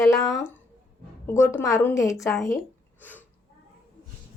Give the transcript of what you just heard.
याला गोट मारून घ्यायचा आहे.